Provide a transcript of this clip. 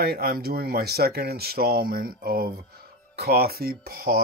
I'm doing my second installment of Coffee Pot.